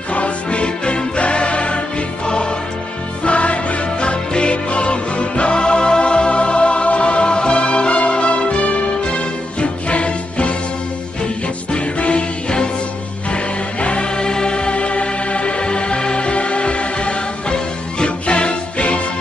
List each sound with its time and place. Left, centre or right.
0.1 s music: left
3.3 s music: left
11.7 s music: left